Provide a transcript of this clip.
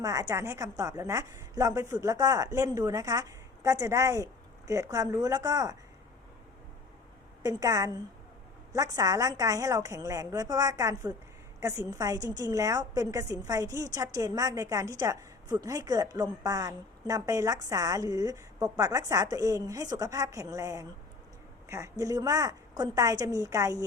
มาอาจารย์ให้คำตอบแล้วนะ ลองไปฝึกแล้วก็เล่นดูนะคะ ก็จะได้เกิดความรู้แล้วก็ เป็นการ รักษาร่างกายให้เราแข็งแรงด้วย เพราะว่าการฝึกกสิณไฟจริง ๆ แล้วเป็นกสิณไฟที่ชัดเจนมากในการที่จะฝึกให้เกิดลมปราณนำไปรักษาหรือปกปักรักษาตัวเองให้สุขภาพแข็งแรง ค่ะ อย่าลืมว่าคนตายจะมีกาย